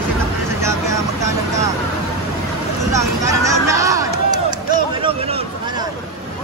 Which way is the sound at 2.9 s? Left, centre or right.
Centre.